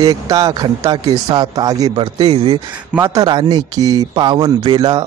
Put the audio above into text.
एकता अखंडता के साथ आगे बढ़ते हुए माता रानी की पावन बेला।